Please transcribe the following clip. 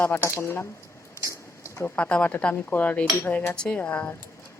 বাটা করলাম। তো পাতা বাটাটা আমি করা রেডি হয়ে গেছে। আর